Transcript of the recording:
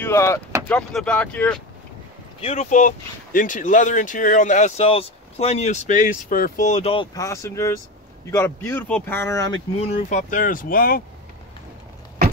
You jump in the back here. Beautiful leather interior on the SLs. Plenty of space for full adult passengers. You got a beautiful panoramic moonroof up there as well.